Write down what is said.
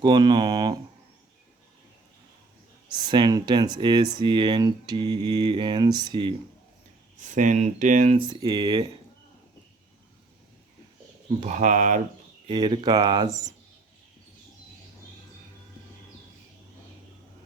কোনো sentence, SENTENC, sentence এ verb এর কাজ।